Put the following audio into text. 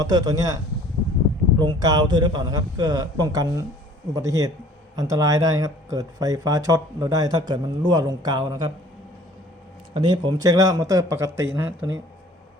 อเตอร์ตัวเนี้ย ลงกาวด้วยหรือเปล่านะครับ เพื่อป้องกันอุบัติเหตุอันตรายได้ครับ เกิดไฟฟ้าช็อตเราได้ถ้าเกิดมันรั่วลงกาวนะครับ อันนี้ผมเช็คแล้วมอเตอร์ปกตินะฮะตัวนี้